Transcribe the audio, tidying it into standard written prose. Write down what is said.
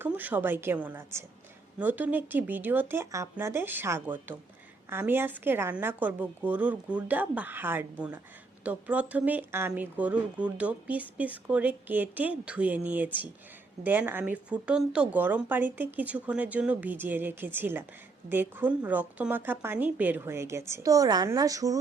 সবাই কেমন আছেন? নতুন একটি ভিডিওতে আপনাদের স্বাগত। আমি আজকে রান্না করব গরুর গুর্দা বা হাড় বোনা। তো প্রথমে আমি গরুর গুর্দ পিস পিস করে কেটে ধুয়ে নিয়েছি। দেন আমি ফুটন্ত গরম পানিতে কিছুক্ষণের জন্য ভিজিয়ে রেখেছিলাম। দেখুন রক্তমাখা পানি বের হয়ে গেছে। তো রান্না শুরু।